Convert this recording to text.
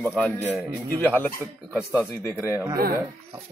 मकान जो है, इनकी भी हालत खस्ता सी देख रहे हैं हम लोग।